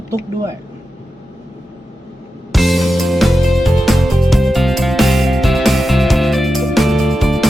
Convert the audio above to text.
ตุ๊กด้วย